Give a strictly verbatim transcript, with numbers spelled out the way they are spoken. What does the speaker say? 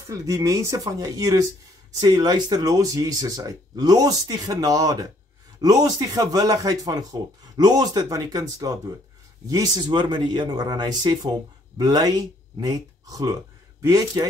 Die mense van Jairus sê, luister, los Jesus uit. Los die genade. Los die gewilligheid van God. Los dit, want die kind is klaar dood. Jesus hoor met die een oor en hy sê vir hom, bly net glo. Weet jy,